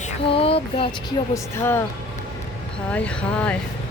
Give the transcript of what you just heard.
সব গাছ কি অবস্থা, হায় হায়।